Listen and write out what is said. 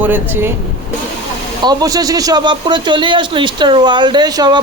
করেছি। অবশেষে সব আপুরা চলে আসলো স্টার ওয়ার্ল্ডে। সব।